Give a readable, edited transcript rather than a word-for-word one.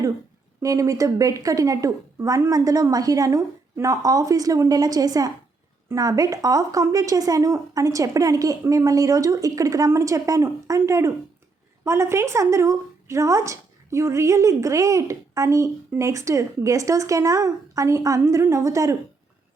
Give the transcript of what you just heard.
నేను మీతో బెట్ కట్టినట్టు 1 మంత్లో మహిరాను నా ఆఫీస్లో ఉండేలా చేశా. నా bet of complete చేశాను అని చెప్పడానికి మిమ్మల్ని ఈరోజు ఇక్కడికి రమ్మని చెప్పాను అంటాడు. వాళ్ళ ఫ్రెండ్స్ అందరూ రాజ్ you really great అని, నెక్స్ట్ గెస్ట్ హౌస్కేనా అని అందరూ నవ్వుతారు.